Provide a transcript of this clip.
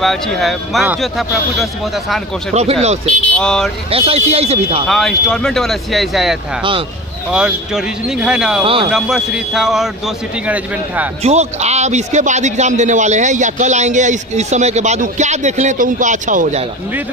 बाची है। मैथ जो था प्रॉफिट लॉस बहुत आसान question, profit loss से और SICI से भी था। हाँ, इंस्टॉलमेंट वाला CI से आया था। हाँ। और जो रीजनिंग है ना, वो नंबर सीरीज था और 2 सीटिंग अरेंजमेंट था। जो आप इसके बाद एग्जाम देने वाले हैं या कल आएंगे या इस समय के बाद वो क्या देख लें तो उनको अच्छा हो जाएगा। मृत।